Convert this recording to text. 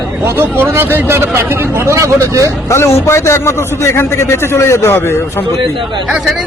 গত করোনাতে একটা প্রাকৃতিক ঘটনা ঘটেছে। তাহলে উপায় তো একমাত্র শুধু এখান থেকে বেঁচে চলে যেতে হবে সম্পত্তি। হ্যাঁ, সেটাই।